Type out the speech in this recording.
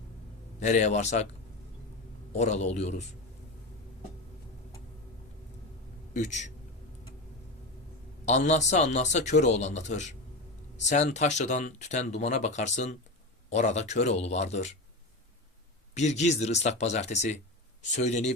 Nereye varsak oralı oluyoruz. 3. Anlatsa anlatsa Köroğlu anlatır. Sen taşradan tüten dumana bakarsın, orada Köroğlu vardır. Bir gizdir ıslak pazartesi. Söylenip